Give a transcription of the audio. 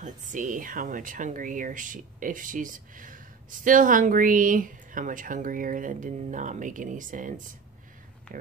Let's see how much hungrier if she's still hungry, how much hungrier. That did not make any sense. There.